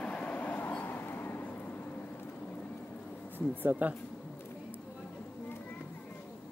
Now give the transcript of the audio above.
Sintsa ta.